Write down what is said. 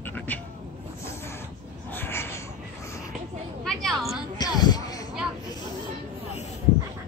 他讲。